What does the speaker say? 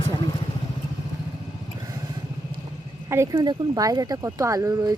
আমি। আর এখানে দেখুন বাইরেটা কত আলো রয়েছে।